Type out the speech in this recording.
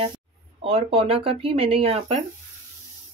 और 0.75 कप ही मैंने यहाँ पर।